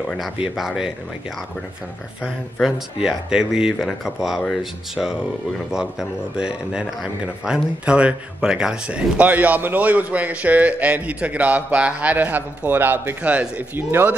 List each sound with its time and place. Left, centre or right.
0.2 s speech: centre
2.6 s speech: centre
5.7 s a man's voice: centre; by 14.1 s right